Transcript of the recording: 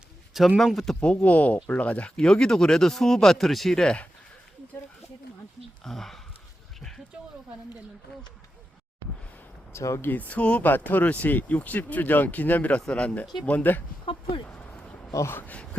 전망부터 보고 올라가자. 여기도 그래도 수흐바토르 시래. 저렇게 길이 많다. 아, 저쪽으로 가는 데는 또 저기 수흐바토르시 60주년 기념이라 써놨네. 뭔데? 커플.